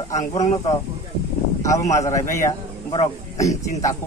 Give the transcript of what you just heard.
Ang borokno to abo majarai baiya, borok chini takhuk.